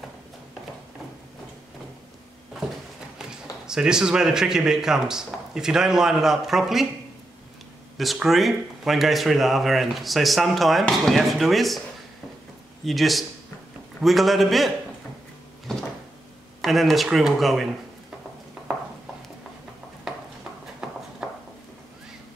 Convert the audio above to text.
So this is where the tricky bit comes. If you don't line it up properly, the screw won't go through the other end. So sometimes what you have to do is you just wiggle it a bit and then the screw will go in.